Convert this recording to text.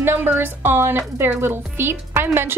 Numbers on their little feet. I mentioned